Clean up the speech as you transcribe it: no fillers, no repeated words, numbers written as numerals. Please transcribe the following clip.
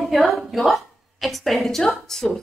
Here your expenditure source.